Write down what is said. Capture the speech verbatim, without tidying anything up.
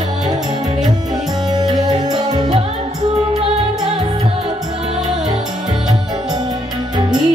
Mimpi yang membuatku merasakan.